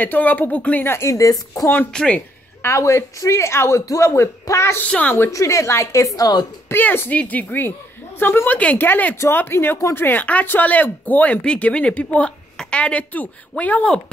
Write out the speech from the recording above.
Thorough poo cleaner in this country. I will do it with passion. I will treat it like it's a PhD degree. Some people can get a job in a country and actually go and be giving the people attitude. When you were